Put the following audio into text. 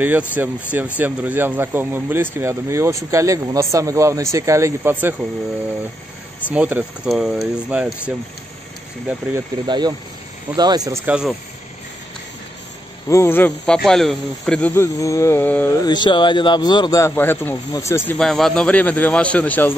Привет всем, всем, всем друзьям, знакомым, близким, я думаю, и, в общем, коллегам. У нас самое главное, все коллеги по цеху смотрят, кто и знает, всем всегда привет передаем. Ну, давайте расскажу. Вы уже попали в предыдущий, еще один обзор, да, поэтому мы все снимаем в одно время, две машины сейчас.